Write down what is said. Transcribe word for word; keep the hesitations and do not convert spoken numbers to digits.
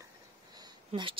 Навч.